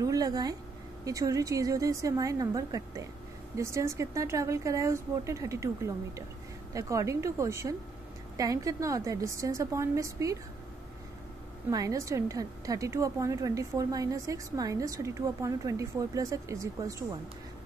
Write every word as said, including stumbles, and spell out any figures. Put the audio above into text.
Rule लगाएं, ये छोटी चीज़ें होती है, इससे हमारे नंबर कटते हैं। डिस्टेंस कितना ट्रैवल करा है उस बोट ने? Thirty two kilometre. तो according to question time कितना होता है? डिस्टेंस अपॉन में speed, minus thirty two upon में twenty four minus x minus thirty two upon में twenty four plus x is equals to one.